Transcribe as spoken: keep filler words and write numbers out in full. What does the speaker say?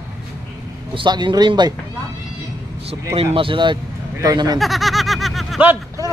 Kusaging ring bay. Supreme Martial Art Tournament. Brad!